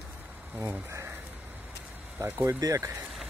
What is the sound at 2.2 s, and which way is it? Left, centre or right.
Speech, right.